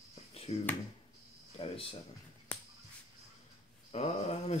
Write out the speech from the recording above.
2, that is 7. How many